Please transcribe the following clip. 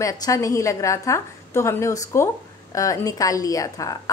अच्छा नहीं लग रहा था तो हमने उसको निकाल लिया था।